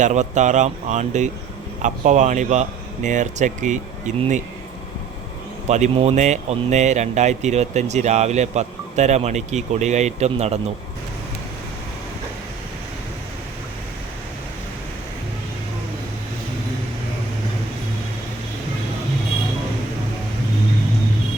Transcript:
66-ാം ആണ്ട് അപ്പവാണിഭ നേർച്ചയ്ക്ക് ഇന്ന് 13/1/2025 രാവിലെ 10:30 മണിക്ക് കൊടികയറ്റം നടന്നു.